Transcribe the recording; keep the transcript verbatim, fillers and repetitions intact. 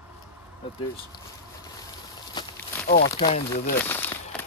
But there's all kinds of this.